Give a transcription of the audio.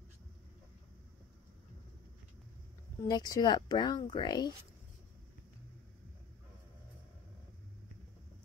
Next we got brown gray.